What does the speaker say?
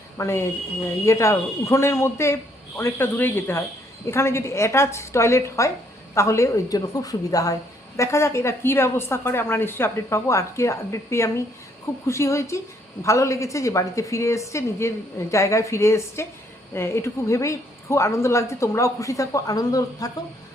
মানে ইয়েটা উঠোনের মধ্যে অনেকটা দূরেই যেতে হয়। এখানে যদি অ্যাটাচ টয়লেট হয় তাহলে ওই জন্য খুব সুবিধা হয়। দেখা যাক এরা কী ব্যবস্থা করে, আমরা নিশ্চয়ই আপডেট পাবো। আজকে আপডেট পেয়ে আমি খুব খুশি হয়েছি, ভালো লেগেছে যে বাড়িতে ফিরে এসছে, নিজের জায়গায় ফিরে এসছে, এটুকু ভেবেই খুব আনন্দ লাগছে। তোমরাও খুশি থাকো, আনন্দ থাকো।